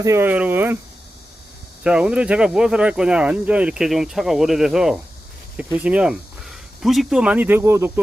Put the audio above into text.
안녕하세요 여러분. 자, 오늘은 제가 무엇을 할 거냐, 완전 이렇게 좀 차가 오래돼서 이렇게 보시면 부식도 많이 되고 녹도.